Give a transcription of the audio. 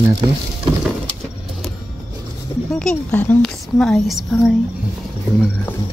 Natin. Okay, parang mas maayos pa nga eh. Lagyan mo natin.